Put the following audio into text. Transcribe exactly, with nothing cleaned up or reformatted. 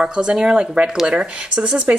Sparkles in here, like red glitter. So this is basically